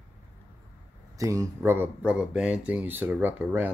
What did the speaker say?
thing, rubber band thing you sort of wrap around.